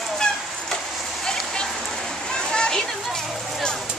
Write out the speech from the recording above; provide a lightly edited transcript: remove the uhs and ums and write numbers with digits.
Ethan, look.